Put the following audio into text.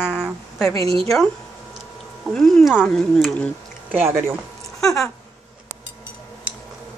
Pepinillo. Qué agrio.